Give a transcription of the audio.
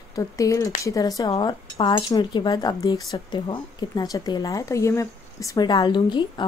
तो तेल अच्छी तरह से, और 5 मिनट के बाद आप देख सकते हो कितना अच्छा तेल आया। तो ये मैं इसमें डाल दूँगी।